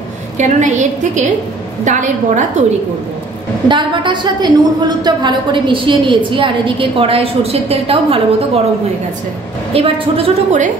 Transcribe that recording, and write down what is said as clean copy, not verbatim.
কেননা এর থেকে ডালের বড়া তৈরি করব। ডাল বাটার সাথে নুন হলুদটা ভালো করে মিশিয়ে নিয়েছি, আর এদিকে কড়াইয়ে সর্ষের তেলটাও ভালো মতো গরম হয়ে গেছে। এবার ছোট ছোট করে